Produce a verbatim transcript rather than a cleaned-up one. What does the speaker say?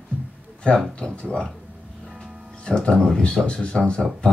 femton tror jag. Satt han och lyssnade, så sa han så här,